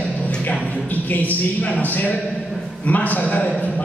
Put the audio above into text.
De cambio y que se iban a hacer más allá de su